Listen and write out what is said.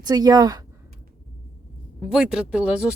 Це я витратила з.